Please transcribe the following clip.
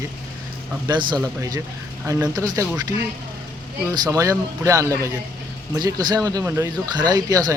अभ्यास झाला पाहिजे आणि नंतरच त्या गोष्टी समाजापुढे आणल्या पाहिजेत. म्हणजे कसं आहे माहिती मंडळी, जो खरा इतिहास आहे.